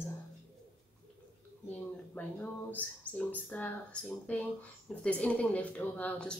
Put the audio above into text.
Then with my nose, same stuff, same thing. If there's anything left over, I'll just